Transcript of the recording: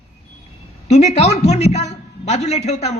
तुम्ही काऊन तो निकाल बाजूला ठेवता?